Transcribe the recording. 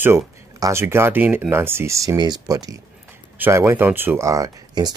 So, as regarding Nancy Isime's body, so I went on to her